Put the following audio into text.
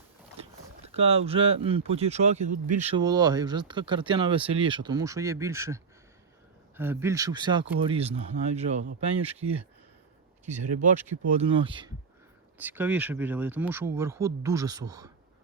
Така вже потічок і тут більше вологи, і вже така картина веселіша, тому що є більше всякого різного. Навіть вже опенючки є, якісь грибочки поодинокі. Цікавіше біля води, тому що вверху дуже сухо.